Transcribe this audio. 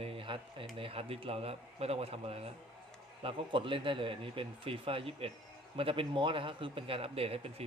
ในฮาร์ดดิสก์เราแล้ว ไม่ต้องมาทำอะไรแล้ว เราก็กดเล่นได้เลย อันนี้เป็นฟีฟ่า21 มันจะเป็น mod นะฮะคือเป็นการอัปเดตให้เป็น